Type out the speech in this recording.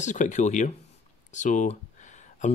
This is quite cool here. So I'm